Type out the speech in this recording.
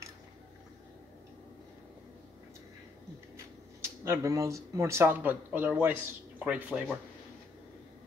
A little bit more salt, but otherwise great flavor.